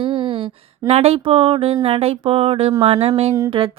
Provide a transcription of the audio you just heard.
நடைபோடு நடைபோடு மனமென்ற.